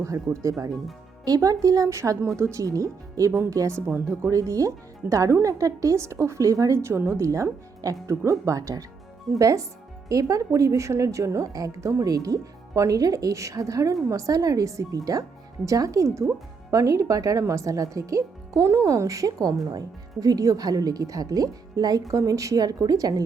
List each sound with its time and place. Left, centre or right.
0.4 s speech: right
1.2 s speech: right
1.9 s speech: right
3.8 s speech: right
4.3 s speech: right
6.8 s speech: right
7.8 s speech: right
12.0 s speech: right
16.7 s speech: right
17.4 s speech: right
20.1 s a woman's voice: right